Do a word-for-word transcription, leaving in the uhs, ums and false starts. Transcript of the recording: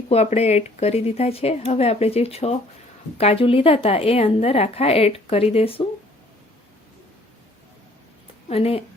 આપણે એડ કરી દીધા છે. હવે આપણે જે છ કાજુ લીધા હતા એ અંદર આખા એડ કરી દઈશું અને.